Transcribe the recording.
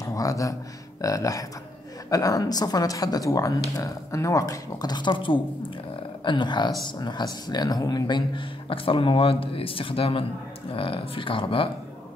هذا لاحقا. الآن سوف نتحدث عن النواقل، وقد اخترت النحاس لأنه من بين أكثر المواد استخداما في الكهرباء.